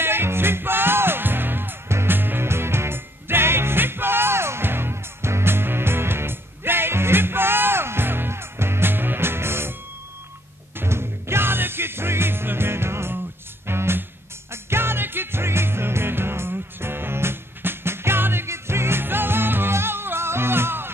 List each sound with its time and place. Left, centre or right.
0.0 s music: right
10.8 s music: right